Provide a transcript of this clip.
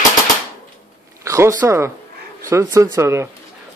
Խոսա, սենց արա։